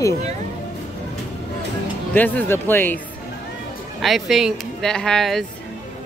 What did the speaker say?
This is the place, I think, that has.